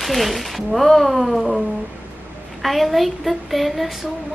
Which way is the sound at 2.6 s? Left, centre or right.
Centre.